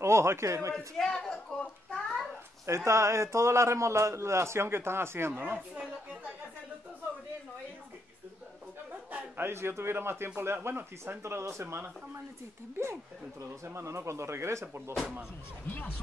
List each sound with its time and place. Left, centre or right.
0.0 s a man's voice: right
0.7 s a woman's voice: centre
2.6 s a man's voice: right
9.4 s speech: right
13.7 s a man's voice: right
15.6 s speech: left